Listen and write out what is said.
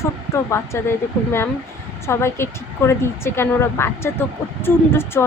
ছোট্ট বাচ্চাদের দেখুন ম্যাম সবাইকে ঠিক করে দিচ্ছে, কেন ওরা বাচ্চা তো প্রচণ্ড।